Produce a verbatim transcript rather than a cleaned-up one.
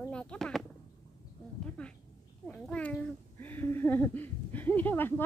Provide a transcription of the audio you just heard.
Này các bạn, các bạn, các bạn có ăn không? Các bạn có.